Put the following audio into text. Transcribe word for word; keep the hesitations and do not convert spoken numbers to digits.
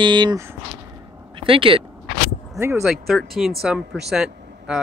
I think it, I think it was like thirteen some percent.